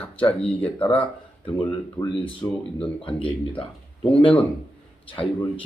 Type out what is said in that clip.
각자 이익에 따라 등을 돌릴 수 있는 관계입니다. 동맹은 자유를